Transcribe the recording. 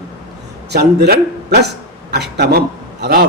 சந்திரன் plus அஷ்டமம், அதாவது.